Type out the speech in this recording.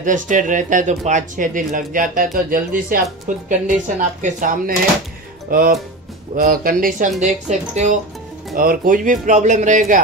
Other state रहता है तो 5-6 दिन लग जाता है। तो जल्दी से आप खुद कंडीशन आपके सामने है, कंडीशन देख सकते हो। और कुछ भी प्रॉब्लम रहेगा।